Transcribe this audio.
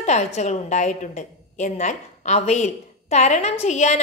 താഴ്ചകൾ ഉണ്ടായിട്ടുണ്ട്. എന്നാൽ അവയിൽ തരണം ചെയ്യാൻ.